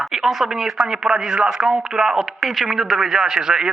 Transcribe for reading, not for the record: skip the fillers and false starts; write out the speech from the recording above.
I on sobie nie jest w stanie poradzić z laską, która od 5 minut dowiedziała się, że jest.